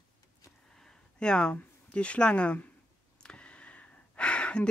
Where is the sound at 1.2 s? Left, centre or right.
Centre.